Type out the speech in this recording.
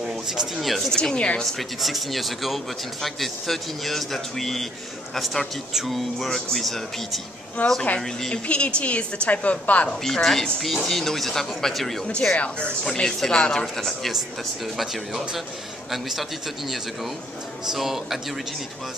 16 years. The company 16 years. Was created 16 years ago, but in fact, there's 13 years that we have started to work with PET. Okay. So really, and PET is the type of bottle, correct? PET, no, is a type of material. Materials that makes the Polyethylene bottle. Terephthalate. Yes, that's the materials. And we started 13 years ago. So at the origin, it was